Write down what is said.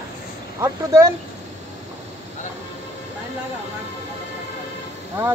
আর একটু দেন। হ্যাঁ।